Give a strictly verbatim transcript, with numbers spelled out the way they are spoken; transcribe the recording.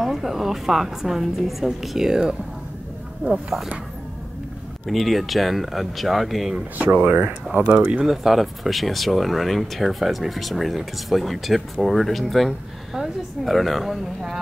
Oh, that little fox onesie, so cute. Little fox. We need to get Jen a jogging stroller, although even the thought of pushing a stroller and running terrifies me for some reason, because if like you tip forward or something, I, was just I don't know.